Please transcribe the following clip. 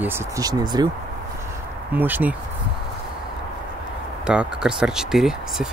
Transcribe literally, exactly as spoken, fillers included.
Есть отличный взрыв. Мощный. Так, Корсар четыре.